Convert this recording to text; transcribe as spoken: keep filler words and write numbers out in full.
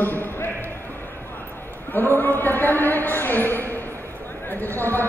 Румын татами шесть. Одержал.